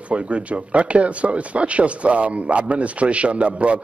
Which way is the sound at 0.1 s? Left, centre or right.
Right.